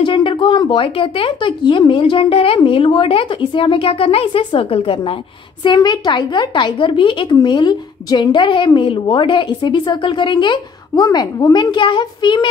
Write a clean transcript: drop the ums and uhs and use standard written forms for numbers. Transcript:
Gender को हम boy कहते हैं, तो ये मेल जेंडर है, मेल वर्ड है, तो इसे हमें क्या करना है, इसे सर्कल करना है। Same way tiger, tiger भी एक मेल जेंडर है, मेल वर्ड है, इसे भी सर्कल करेंगे। वुमेन, वुमेन क्या है, फीमेल।